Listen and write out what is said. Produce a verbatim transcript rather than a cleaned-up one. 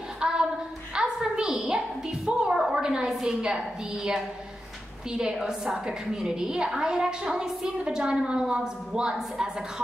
Um, as for me, before organizing the V-Day Osaka community, I had actually only seen the Vagina Monologues once as a